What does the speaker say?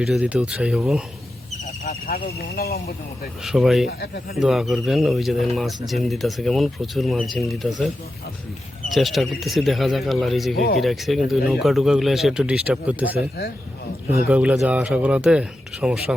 Video দিতে উৎসাহী হব। সবাই দোয়া করবেন। ওই যে দেখেন মাছ ঝিম দিতেছে কেমন, প্রচুর মাছ ঝিম দিতেছে। চেষ্টা করতেছি, দেখা যাক আল্লাহ রিজিকে কি রাখছে। কিন্তু নৌকা টৌকাগুলো এসে একটু ডিস্টার্ব করতেছে, নৌকাগুলো যাওয়া আসা করাতে একটু সমস্যা।